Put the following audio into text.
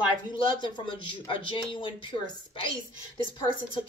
Life. You love them from a genuine, pure space. This person took